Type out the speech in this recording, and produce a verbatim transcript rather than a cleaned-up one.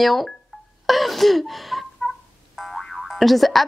Je sais.